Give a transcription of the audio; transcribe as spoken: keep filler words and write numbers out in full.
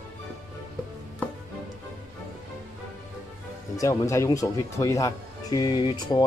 等下我们才用手去推它，去搓。